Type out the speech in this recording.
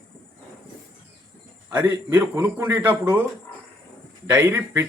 అది మీరు కొనుక్కునేటప్పుడు డైరీ.